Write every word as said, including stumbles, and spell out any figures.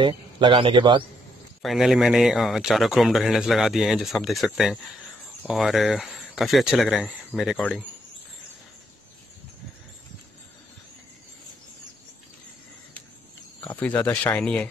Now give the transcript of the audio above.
लगाने के बाद। फाइनली मैंने चारों Chrome door handles लगा दिए हैं, जैसा आप देख सकते हैं, और काफ़ी अच्छे लग रहे हैं मेरे अकॉर्डिंग। काफ़ी ज़्यादा शाइनी है।